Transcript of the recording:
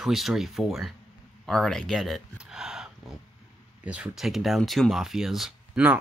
Toy Story 4. Alright, I get it. Well, guess we're taking down two mafias. Not